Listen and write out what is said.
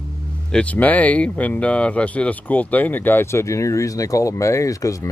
It's May, and as I see this cool thing, the guy said the only reason they call it May is because